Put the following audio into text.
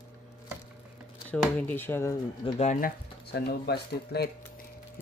So hindi siya gagana sa Nova Street Light.